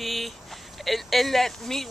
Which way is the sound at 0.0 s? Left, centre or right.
Centre.